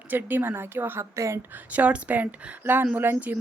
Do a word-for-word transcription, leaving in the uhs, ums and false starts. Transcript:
चड्डी म्हणा किंवा half pant, shorts pant लहान मुलांची.